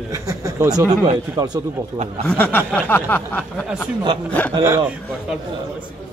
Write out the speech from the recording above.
Non, surtout, ouais, tu parles surtout pour toi. Ouais, assume un peu. Ah non, non. Je parle pour moi.